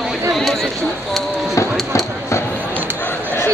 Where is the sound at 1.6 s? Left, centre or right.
Left.